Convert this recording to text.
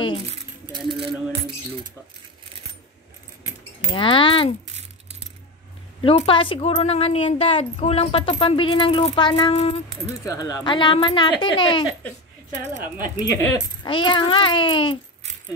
Ano lang naman ang lupa. Yan. Lupa siguro ng ano yan, Dad. Kulang pa to pambili ng lupa ng Ano sa halaman? Halaman natin eh. Sa halaman niya. Kaya nga eh.